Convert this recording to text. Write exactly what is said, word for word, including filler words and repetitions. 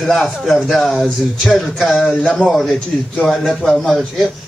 Love, prawda, cerca l'amore, la tua amore.